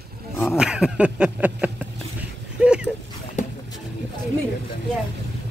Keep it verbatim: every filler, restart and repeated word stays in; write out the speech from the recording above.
Ah. Yeah.